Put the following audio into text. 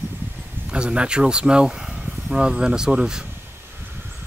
Has a natural smell rather than a sort of